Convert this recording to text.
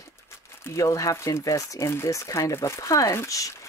You'll have to invest in this kind of a punch.